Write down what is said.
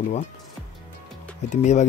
පුළුවන්. ඉතින් මේ වගේ.